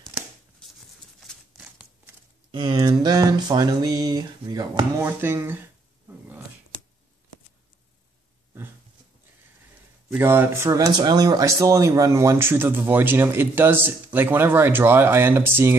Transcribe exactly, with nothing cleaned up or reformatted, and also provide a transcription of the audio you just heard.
And then finally, we got one more thing. Oh gosh. We got, for events, I only I still only run one Truth of the Void Genome. It does, like, whenever I draw it, I end up seeing